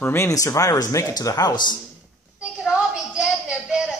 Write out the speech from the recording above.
Remaining survivors make it to the house. They could all be dead in their bed.